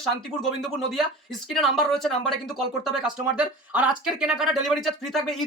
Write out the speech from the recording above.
শান্তিপুর, গোবিন্দপুর, নদিয়া। স্ক্রিনে নাম্বার রয়েছে, নাম্বারে কিন্তু কল করতে হবে কাস্টমারদের। আর আজকের কেনাকাটা delivery charge free থাকবে।